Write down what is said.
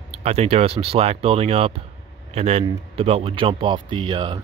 I think there was some slack building up, and then the belt would jump off the